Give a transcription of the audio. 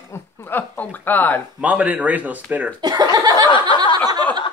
Oh, God. Mama didn't raise no spitter.